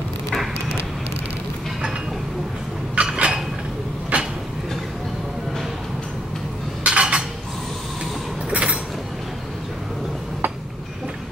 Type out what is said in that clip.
(no speech)